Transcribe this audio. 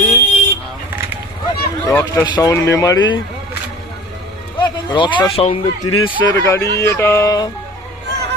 Rockstar sound Memari, Rockstar সাউন্ডের 30-এর গাড়ি এটা।